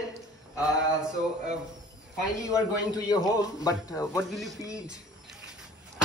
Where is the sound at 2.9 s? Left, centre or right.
Centre.